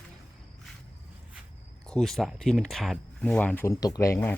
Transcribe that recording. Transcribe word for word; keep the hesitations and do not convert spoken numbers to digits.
คู่สระที่มันขาดเมื่อวานฝนตกแรงมาก